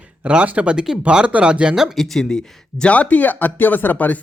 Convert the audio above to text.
రాష్ట్రపతికి భారత రాజ్యాంగం ఇచ్చింది. జాతీయ అత్యవసర పరిస్థితి.